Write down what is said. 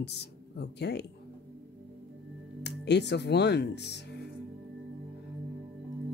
Okay. Eight of Wands.